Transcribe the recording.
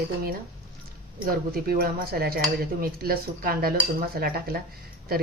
तुम्ही ना घरगुती पिवळा मसाल्याच्या ऐवजी तुम्ही लसूण, कांदा लसूण मसाला टाकला तरी.